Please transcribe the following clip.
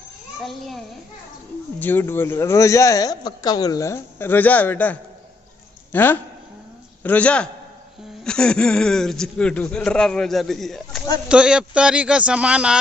कर लिए हैं। झूठ बोल रहा, रोजा है पक्का बोल रहा है। रोजा है बेटा? हाँ रोजा? झूठ बोल रहा, रोजा नहीं है। तो इफ्तारी का सामान।